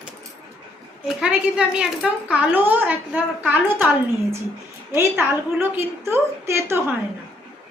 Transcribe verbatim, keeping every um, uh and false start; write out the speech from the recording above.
এখানে কিন্তু আমি একদম কালো, একদম কালো তাল নিয়েছি। এই তালগুলো কিন্তু তেতো হয় না।